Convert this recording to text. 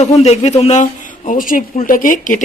তখন দেখবে তোমরা অবশ্যই ফুলটাকে কেটে।